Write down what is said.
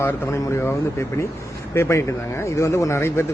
6 தவணை முறையாக வந்து பே பண்ணிட்டு இருந்தாங்க. இது வந்து ஒரு நிறைய பேருக்கு.